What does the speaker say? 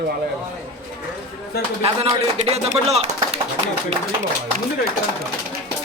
గట్టిగా చప్పట్లు.